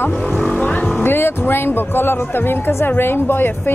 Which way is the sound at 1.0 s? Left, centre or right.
Left.